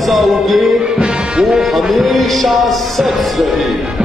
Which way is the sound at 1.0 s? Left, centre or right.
Right.